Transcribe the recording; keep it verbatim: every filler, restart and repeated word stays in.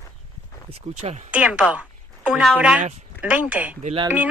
Escucha. Tiempo. Una hora, veinte del alma.